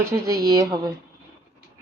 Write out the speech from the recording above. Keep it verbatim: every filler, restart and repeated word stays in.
বলছে যে ইয়ে হবে।